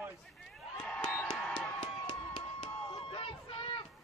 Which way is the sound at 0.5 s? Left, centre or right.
Centre.